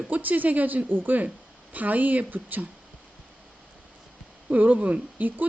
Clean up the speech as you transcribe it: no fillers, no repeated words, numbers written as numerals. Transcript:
꽃이 새겨진 옥을 바위에 붙여. 여러분, 이 꽃.